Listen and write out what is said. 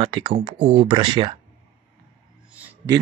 Kung uubra siya. Di.